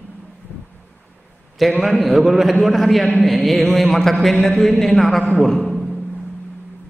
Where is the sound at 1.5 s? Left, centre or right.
Centre.